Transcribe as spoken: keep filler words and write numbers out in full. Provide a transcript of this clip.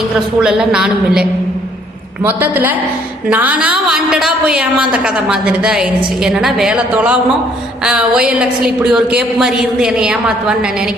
சூழலில் நானும் இல்லை. மொத்தத்தில் நானாக வாண்டடாக போய் ஏமாந்த கதை மாதிரி தான் ஆயிடுச்சு. என்னென்னா வேலை தொலாவணும், ஓஎல்எக்ஸில் இப்படி ஒரு கேப் மாதிரி இருந்து என்னை ஏமாற்றுவான்னு நான் நினைக்க.